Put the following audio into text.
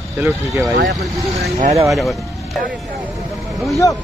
चलो ठीक है भाई, आ जाओ आ जाओ।